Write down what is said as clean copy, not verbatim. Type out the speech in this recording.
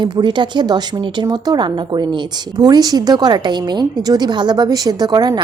ভুঁড়িটাকে 10 মিনিটের মতো রান্না করে নিয়েছি। ভুঁড়ি সিদ্ধ করাটাই মেইন। যদি ভালোভাবে সিদ্ধ করা না